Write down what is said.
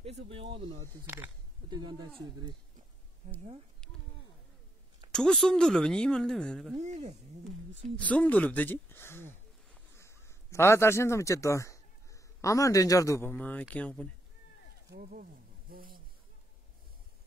ཨེ་ཚུ་པ་ཡོང་དུ་ན་དེ་ཚུ་པ་དེ་ག་འདྲ་ཆེ་དེ་རེད། ཕྲུ་གུ་གསུམ་འདུག་ལབ། གཉིས་མ་ལབ་མེད། གསུམ་འདུག་ལབ་དེ་ཅི། ད་དར་ཆེན་ཙམ་སྐྱེད་དོ། ཨ་མ་འདྲེན་འབྱོར་འདུག་པ་མ་ཀྱང་པོ་ནི།